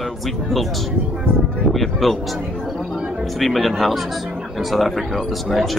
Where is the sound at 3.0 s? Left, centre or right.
Right.